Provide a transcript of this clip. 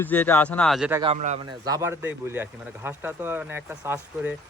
যেটা আছে না, যেটাকে আমরা মানে জাবার দেই বলি আর কি, মানে ঘাসটা তো মানে একটা চাষ করে।